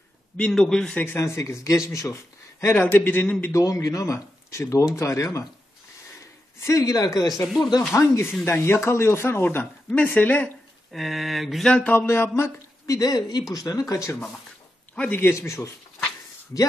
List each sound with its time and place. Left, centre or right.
0.5 s a man's voice: centre
1.0 s speech: left
3.5 s speech: left
6.6 s speech: left
7.9 s speech: left
10.9 s speech: centre
11.6 s a man's voice: centre
11.9 s speech: left
15.0 s speech: left